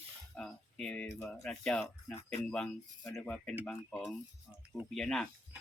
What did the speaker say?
เทวราชเจ้านะเป็นวังก็เรียกว่าเป็นวังของปู่พญานาค